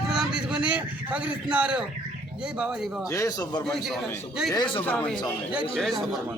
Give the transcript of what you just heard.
తీసుకుని సహకరిస్తున్నారు. జై బాబా, జై బాబా. జై సుబ్రహ్మణ్య స్వామి, జై సుబ్రహ్మణ్య స్వామి, జై సుబ్రహ్మణ్య.